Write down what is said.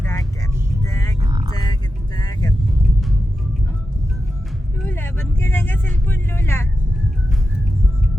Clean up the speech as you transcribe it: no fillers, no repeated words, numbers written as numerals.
Dagat, dagat, dagat, dagat. Lola, ba't ka nag-cellphone, Lola?